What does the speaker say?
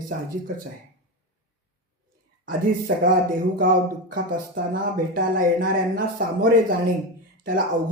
साहजिकच आहे. आधीच सगळा देहूगाव दुःखात असताना भेटायला येणाऱ्यांना सामोरे जाणे त्याला अवघड.